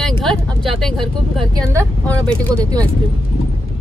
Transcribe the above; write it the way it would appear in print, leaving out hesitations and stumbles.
घर, अब जाते हैं घर को, घर के अंदर, और बेटे को देती हूँ आइसक्रीम।